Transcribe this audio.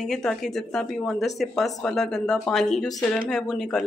ताकि जितना भी वो अंदर से पस वाला गंदा पानी जो सीरम है वो निकल।